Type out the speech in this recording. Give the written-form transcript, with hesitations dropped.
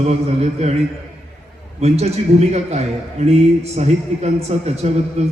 सहभाग झाले होते आणि मंचाची भूमिका काय आहे आणि साहित्यिकांचा त्याच्याबद्दल.